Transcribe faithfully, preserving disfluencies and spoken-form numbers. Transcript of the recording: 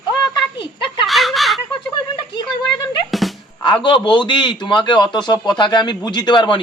ও কাকি, তা কাকা কাকা করছো কইবো না কি কইবো রে তোমকে? আগো বৌদি, তোমাকে অত সব কথাকে আমি বুঝিতে পারবো।